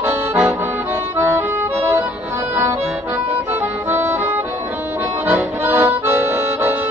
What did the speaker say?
(no speech)